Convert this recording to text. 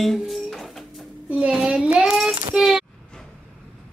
ねね。